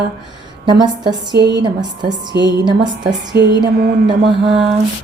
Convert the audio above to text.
నమస్తస్యై నమస్తస్యై నమస్తస్యై నమో నమః.